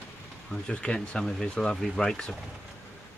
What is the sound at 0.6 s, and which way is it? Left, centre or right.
Speech, centre.